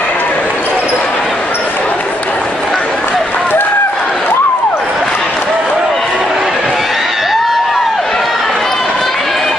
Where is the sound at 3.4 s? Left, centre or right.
Left.